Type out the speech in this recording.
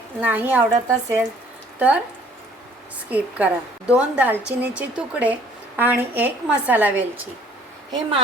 नाही आवडत असेल तर स्किप करा. 2 दालचिनीचे तुकडे आणि 1 मसाला वेलची. हे.